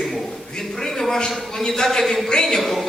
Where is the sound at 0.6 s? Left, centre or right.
Centre.